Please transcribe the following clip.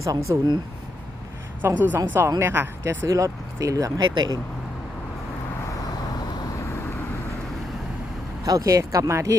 2022เนี่ยค่ะ จะซื้อรถสีเหลืองให้ตัวเอง โอเค กลับมาที่